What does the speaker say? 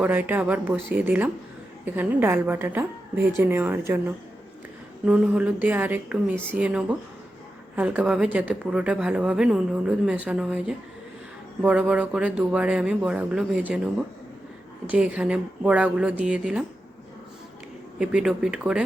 কড়াইটা আবার বসিয়ে দিলাম এখানে ডাল বাটাটা ভেজে নেওয়ার জন্য। নুন হলুদ দিয়ে আর একটু মিশিয়ে নেব হালকাভাবে, যাতে পুরোটা ভালোভাবে নুন হলুদ মেশানো হয়ে যায়। বড় বড় করে দুবারে আমি বড়াগুলো ভেজে নেব। যে এখানে বড়াগুলো দিয়ে দিলাম এপিট ওপিট করে।